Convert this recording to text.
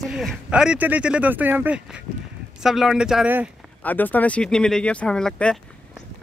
अरे चलिए चलिए दोस्तों, यहाँ पे सब लौंडे चाह रहे हैं। और दोस्तों हमें सीट नहीं मिलेगी अब, हमें लगता है।